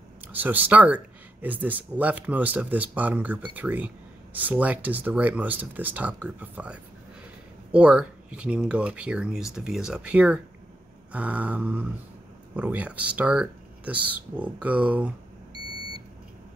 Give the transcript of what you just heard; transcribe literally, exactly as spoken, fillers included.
So start is this leftmost of this bottom group of three. Select is the rightmost of this top group of five. Or you can even go up here and use the vias up here. Um, what do we have? Start. This will go.